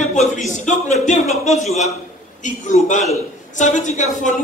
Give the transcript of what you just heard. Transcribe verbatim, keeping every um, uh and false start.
Produit ici. Donc le développement durable est global. Ça veut dire qu'il faut nous.